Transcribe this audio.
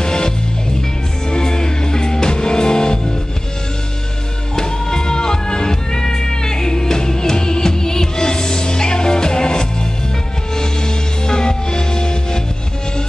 Yes, ma'am. Oh, name spelled best.